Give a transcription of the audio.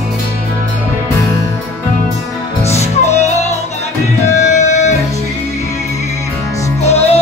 Esconda-me em ti.